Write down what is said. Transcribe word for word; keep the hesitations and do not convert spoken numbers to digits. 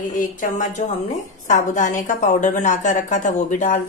एक चम्मच जो हमने साबूदाने का पाउडर बनाकर रखा था वो भी डाल।